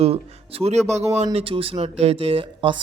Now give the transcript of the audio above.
సూర్య భగవాన్ని చూసినట్టయితే.